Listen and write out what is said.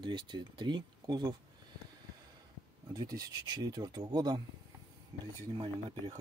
203 кузов 2004 года. Обратите внимание на переход.